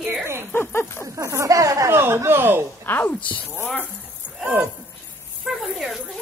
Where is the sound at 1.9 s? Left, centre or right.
Right.